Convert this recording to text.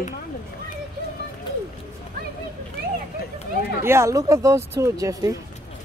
Yeah, look at those two, Jeffy.